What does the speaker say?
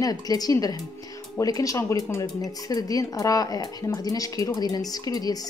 ب 30 درهم. ولكن اش غنقول لكم البنات، السردين رائع. حنا ما خديناش كيلو، خدينا نص كيلو ديال.